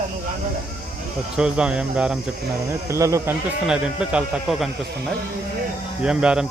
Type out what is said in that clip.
So చూద్దాం ఏం బేరం చెప్తున్నారని. పిల్లలు కనిపిస్తున్నాయి దీంట్లో, చాలా తక్కువ కనిపిస్తున్నాయి. ఏం బేరం.